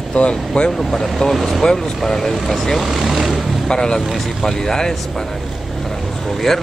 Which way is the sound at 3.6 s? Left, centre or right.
Left.